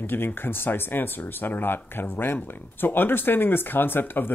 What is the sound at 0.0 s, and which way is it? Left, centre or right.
Speech, left.